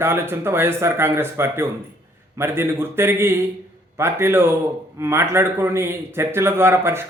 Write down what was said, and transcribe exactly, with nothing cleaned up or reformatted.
ఆలోచనతో వైఎస్ఆర్ కాంగ్రెస్ పార్టీ ఉంది. మరి దీన్ని గుర్తెరిగి పార్టీలో మాట్లాడుకుని చర్చల ద్వారా పరిష్కారం.